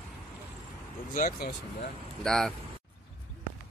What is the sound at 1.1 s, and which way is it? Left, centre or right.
Speech, left.